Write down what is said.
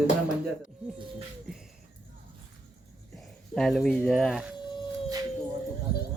હાલ જા.